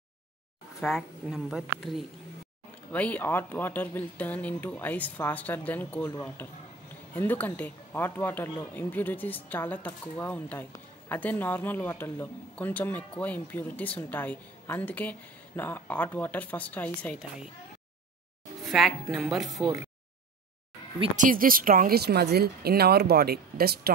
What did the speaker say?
Fact number 3. Why hot water will turn into ice faster than cold water? ఎందుకంటే hot వాటర్లో impurities చాలా తక్కువ ఉంటాయి. అదే నార్మల్ వాటర్లో కొంచెం ఎక్కువ ఇంప్యూరిటీస్ ఉంటాయి. అందుకే hot water first ice అవుతాయి. Fact number 4. Which is the strongest muscle in our body? The